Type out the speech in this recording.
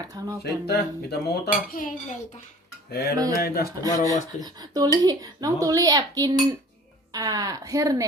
ข้างนอกตอน นี้ Sitten, mitä muuta? Herneitä. Herneitä sitten varovasti. ตูลี่น้องตูลี่แอบกิน Herne.